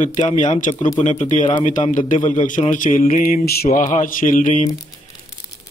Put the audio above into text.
नित्यां यां चक्रु पुनः प्रतिहरामि तां दद्ये फलकक्षणं शीलरीं स्वाहा शीलरीं।